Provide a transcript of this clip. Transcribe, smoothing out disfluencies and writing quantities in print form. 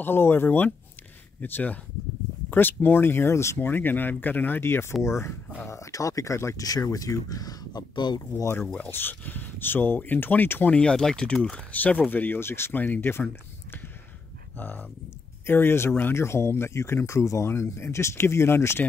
Hello everyone. It's a crisp morning here this morning, and I've got an idea for a topic I'd like to share with you about water wells. So in 2020, I'd like to do several videos explaining different areas around your home that you can improve on and just give you an understanding.